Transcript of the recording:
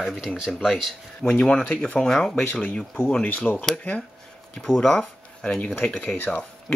Everything is in place. When you want to take your phone out, basically you pull on this little clip here, you pull it off, and then you can take the case off.